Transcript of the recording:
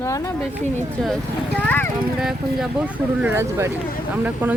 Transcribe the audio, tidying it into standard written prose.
না না, বেশি নিচে আছে। আমরা এখন যাব সুরুল রাজবাড়ি। আমরা কোনো